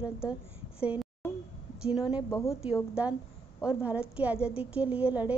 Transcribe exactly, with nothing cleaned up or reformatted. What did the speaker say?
स्वतंत्रता सेनानी जिन्होंने बहुत योगदान और भारत की आज़ादी के लिए लड़े।